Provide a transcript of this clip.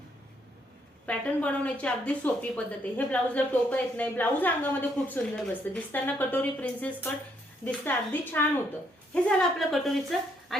Pattern बनवण्याची अगदी सोपी पद्धत आहे. हे ब्लाऊजला टोकं येत नाही, ब्लाऊज अंगामध्ये खूप सुंदर बसतं, दिसताना कटोरी प्रिन्सेस कट दिसतं, अगदी छान होतं. हे झालं आपलं कटोरीचं. आणि